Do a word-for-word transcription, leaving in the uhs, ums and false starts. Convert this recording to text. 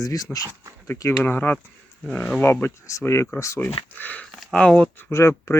Звісно ж, такий виноград вабить своєю красою. А от вже при